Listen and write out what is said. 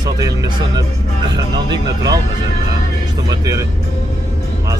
Só tem iluminação, não digo natural, mas costuma ter mais.